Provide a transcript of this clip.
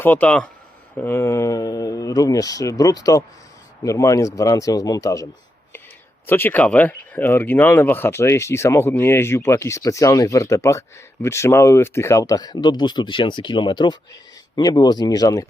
Kwota również brutto, normalnie z gwarancją, z montażem. Co ciekawe, oryginalne wahacze, jeśli samochód nie jeździł po jakichś specjalnych wertepach, wytrzymały w tych autach do 200 tysięcy kilometrów. Nie było z nimi żadnych